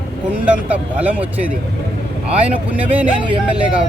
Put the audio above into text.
కొండంత బలం వచ్చేది. ఆయన పుణ్యమే నేను ఎమ్మెల్యే.